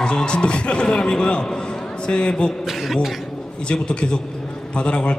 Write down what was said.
저는 진동이라는 사람이고요. 새해 복 뭐 이제부터 계속 받으라고 할.